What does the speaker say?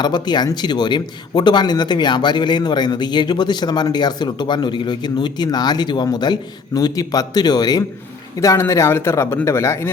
65 രൂപ വരെയും. ഒട്ടുപാലിന് ഇന്നത്തെ വ്യാപാരി വില എന്ന് പറയുന്നത് 70% DRC ഒട്ടുപാലിന് ഒരു കിലോയ്ക്ക് 104 രൂപ മുതൽ 110 രൂപ വരെയും. ഇതാണ് ഇന്ന് രാവിലത്തെ റബ്ബറിന്റെ വില. ഇനി